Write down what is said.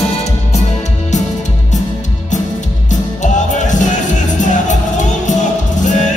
A veces estaba a punto de